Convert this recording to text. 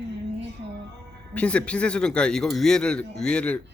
위에서 핀셋으로 그러니까 이거 위에를.